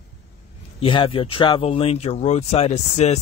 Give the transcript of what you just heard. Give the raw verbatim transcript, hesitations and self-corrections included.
You have your travel link, your roadside assist.